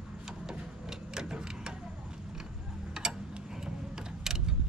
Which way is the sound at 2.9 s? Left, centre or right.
Centre.